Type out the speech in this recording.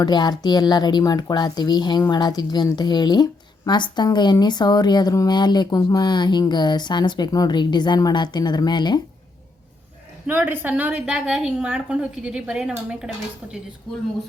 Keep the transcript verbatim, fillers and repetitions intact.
ನೋಡ್ರಿ, ಆರತಿ ಎಲ್ಲ ರೆಡಿ ಮಾಡ್ಕೊಳತ್ತೀವಿ. ಹೆಂಗೆ ಮಾಡಾತಿದ್ವಿ ಅಂತ ಹೇಳಿ. ಮಸ್ತ್ ಹಂಗೆ ಎಣ್ಣೆ ಸವರಿ ಅದ್ರ ಮೇಲೆ ಕುಂಕುಮ ಹಿಂಗೆ ಸಾನಿಸ್ಬೇಕು ನೋಡ್ರಿ. ಈಗ ಡಿಸೈನ್ ಮಾಡತ್ತೀನಿ ಅದ್ರ ಮೇಲೆ. ನೋಡ್ರಿ, ಸಣ್ಣವ್ರಿದ್ದಾಗ ಹಿಂಗೆ ಮಾಡ್ಕೊಂಡು ಹೋಗಿದ್ದೀರಿ. ಬರೀ ನಮ್ಮ ಮಮ್ಮಿ ಕಡೆ ಬೇಯಿಸ್ಕೊತಿದ್ವಿ ಸ್ಕೂಲ್ ಮುಗಿಸ್.